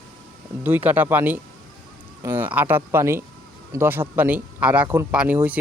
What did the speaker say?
2 কাটা পানি, 8 হাত পানি, 10 হাত পানি। আর এখন পানি হয়েছে।